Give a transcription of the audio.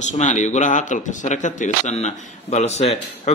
Soomaaliya golaha aqalka sare ka tirsan, balse.